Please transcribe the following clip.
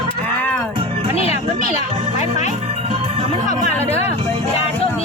อ้าว วันนี้ล่ะ วันนี้ล่ะ ไป ไป เอามันเข้าบ้านแล้วเด้อ จ้า โชคดี